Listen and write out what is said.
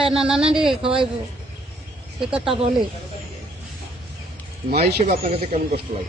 নানা নানি খাওয়াইব, সে কথা বলে। মা হিসেবে আপনার কাছে কেমন কষ্ট লাগে?